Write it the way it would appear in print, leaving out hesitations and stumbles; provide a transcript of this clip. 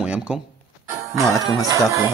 يمكم، ما عندكم هسه تاخذوها.